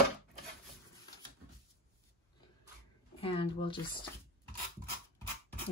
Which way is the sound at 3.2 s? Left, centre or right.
Centre.